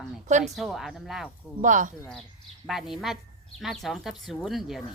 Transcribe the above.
เพิ่น โทรเอาน้ำเหล้ากู บ่ เถื่อบ้านนี้มา2กับ0เดี๋ยวนี้